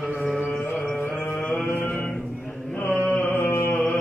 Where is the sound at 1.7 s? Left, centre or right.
Left.